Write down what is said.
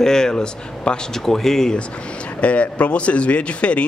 Velas, parte de correias, para vocês verem a diferença.